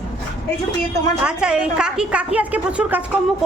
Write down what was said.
এই যে তোমার। আচ্ছা, এই কাকি কাকি আজকে প্রচুর কাজকর্ম।